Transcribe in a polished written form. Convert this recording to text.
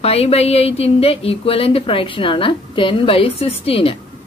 5/8-ന്റെ equivalent fraction ആണ് 10/16.